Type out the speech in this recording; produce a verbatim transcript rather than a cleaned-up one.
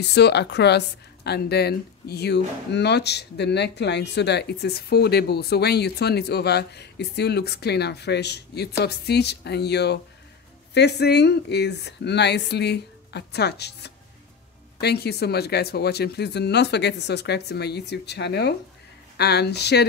You sew across and then you notch the neckline so that it is foldable, so when you turn it over, it still looks clean and fresh. You top stitch and your facing is nicely attached. Thank you so much guys for watching. Please do not forget to subscribe to my YouTube channel and share.